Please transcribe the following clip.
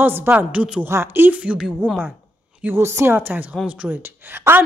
Husband do to her, if you be woman, you go see her times 100. And